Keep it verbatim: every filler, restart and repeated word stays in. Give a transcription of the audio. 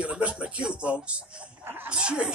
Gonna miss my cue, folks. Sheesh.